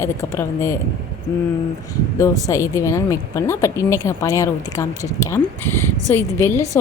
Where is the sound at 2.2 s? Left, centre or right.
Centre.